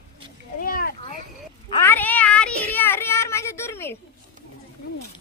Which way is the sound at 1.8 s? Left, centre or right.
Centre.